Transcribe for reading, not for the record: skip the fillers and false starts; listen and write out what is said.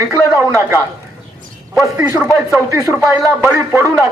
विकलं जाऊ नका. 35 रुपये 34 रुपयाला बळी पडू नका.